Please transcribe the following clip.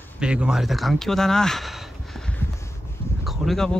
恵まれた環境だな。これが僕